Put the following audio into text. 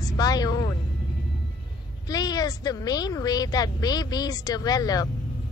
By own play is the main way that babies develop.